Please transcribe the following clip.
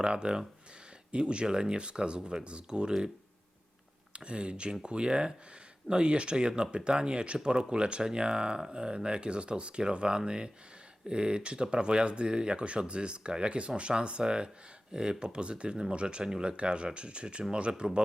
Radę i udzielenie wskazówek z góry. Dziękuję. No i jeszcze jedno pytanie, czy po roku leczenia, na jakie został skierowany, czy to prawo jazdy jakoś odzyska? Jakie są szanse po pozytywnym orzeczeniu lekarza? Czy może próbować?